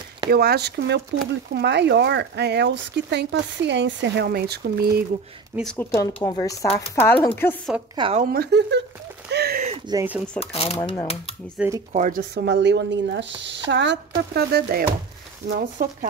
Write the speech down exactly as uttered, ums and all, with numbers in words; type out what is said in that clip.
Eu acho que o meu público maior é os que têm paciência realmente comigo, me escutando conversar, falam que eu sou calma. Gente, eu não sou calma, não. Misericórdia, eu sou uma leonina chata pra dedéu. Não sou calma.